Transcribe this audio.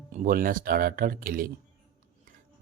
बोलण्यास टाळाटाळ केली.